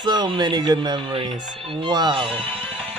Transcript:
So many good memories. Wow.